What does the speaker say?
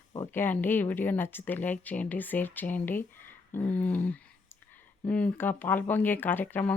Okay అండి, ఈ video నచ్చితే లైక్ చేయండి, షేర్ చేయండి. ఇంకా పాలు పొంగే కార్యక్రమం.